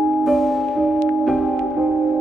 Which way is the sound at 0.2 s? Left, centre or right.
Centre.